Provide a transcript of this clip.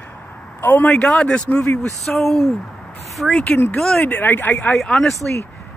Oh my God, this movie was so freaking good. And I honestly,